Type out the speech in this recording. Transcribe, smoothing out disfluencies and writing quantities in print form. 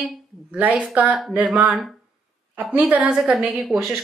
Life का निर्माण अपनी तरह से करने की कोशिश।